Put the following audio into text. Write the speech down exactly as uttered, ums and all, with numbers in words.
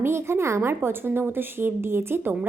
আমি এখানে আমার পছন্দ মতো শেপ দিয়েছি, তোমরা।